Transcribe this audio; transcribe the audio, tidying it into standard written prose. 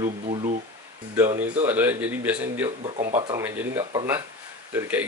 Bulu-bulu daun itu adalah, jadi biasanya dia berkompartemen, jadi nggak pernah dari kayak.